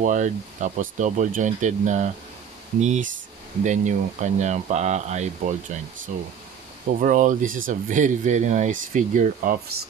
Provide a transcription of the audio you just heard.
Tapos double jointed na knees, and then yung kanyang paa ay ball joint. So overall, this is a very, very nice figure of